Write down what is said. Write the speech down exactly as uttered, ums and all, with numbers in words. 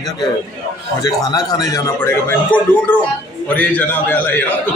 कि मुझे खाना खाने जाना पड़ेगा, मैं इनको ढूंढ रहा हूँ और ये जनाब वाला यहाँ।